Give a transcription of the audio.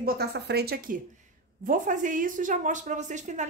Botar essa frente aqui. Vou fazer isso e já mostro pra vocês finalizar.